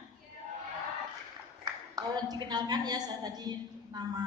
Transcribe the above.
Dikenalkan ya, saya tadi nama.